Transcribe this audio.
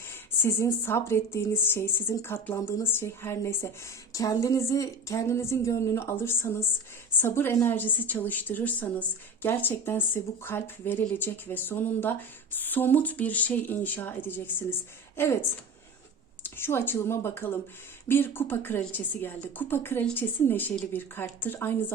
Sizin sabrettiğiniz şey, sizin katlandığınız şey her neyse, kendinizin gönlünü alırsanız, sabır enerjisi çalıştırırsanız gerçekten size bu kalp verilecek ve sonunda somut bir şey inşa edeceksiniz. Evet, şu açılıma bakalım. Bir kupa kraliçesi geldi. Kupa kraliçesi neşeli bir karttır. Aynı